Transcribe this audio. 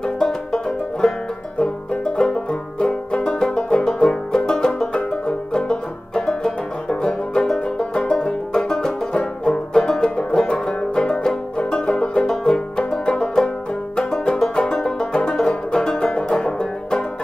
(no speech)